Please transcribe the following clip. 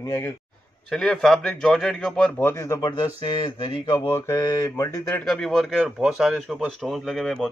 दुनिया के। चलिए फैब्रिक जॉर्जेट के ऊपर बहुत ही ज़बरदस्त से जरी का वर्क है, मल्टी थ्रेड का भी वर्क है और बहुत सारे इसके ऊपर स्टोन्स लगे हुए हैं। बहुत।